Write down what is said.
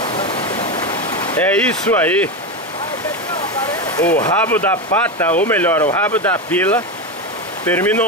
É isso aí. O rabo da pata, ou melhor, o rabo da pila, terminou.